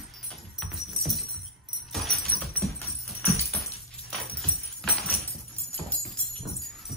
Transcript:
(no speech)